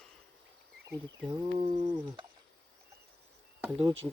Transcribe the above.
Kub tiag tiag. Ntuj tsis.